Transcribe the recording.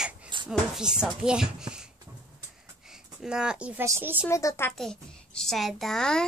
Mówi sobie. No i weszliśmy do taty Sheda.